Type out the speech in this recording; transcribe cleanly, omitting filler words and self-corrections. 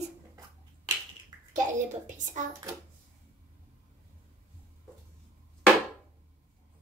Get a little piece out.